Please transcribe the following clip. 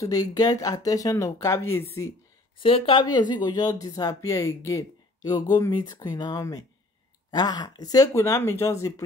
To dey get attention of Kabiyesi. Say Kabiyesi go just disappear again. E go go meet Queen Naomi. Ah, say Queen Naomi just dey.